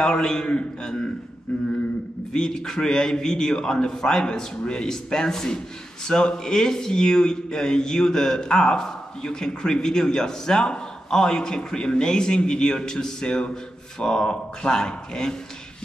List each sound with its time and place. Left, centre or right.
0.0 s a man's voice: centre
2.3 s a man's voice: centre